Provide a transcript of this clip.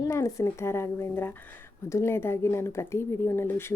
ನಾನು ಸುನೀತಾ ರಾಘವೇಂದ್ರ. ಮೊದಲನೇದಾಗಿ ನಾನು ಪ್ರತಿ ವಿಡಿಯೋನಲ್ಲೂ.